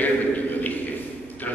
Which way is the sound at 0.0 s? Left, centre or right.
Left.